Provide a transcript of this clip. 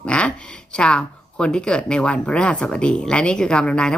นะ ชาวคนที่เกิดในวันพฤหัสบดี และนี่คือคำทำนาย